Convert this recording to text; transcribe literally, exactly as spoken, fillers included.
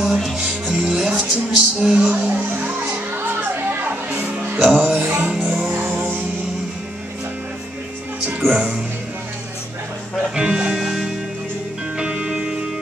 Up and left himself lying on the ground.